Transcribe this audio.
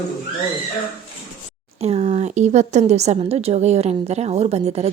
ಇವತ್ತಿನ ದಿವಸ ಬಂದು ಜೋಗಯ್ಯವ್ರು ಏನಿದ್ದಾರೆ ಅವ್ರು ಬಂದಿದ್ದಾರೆ.